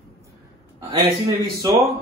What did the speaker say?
80 ને 20 100.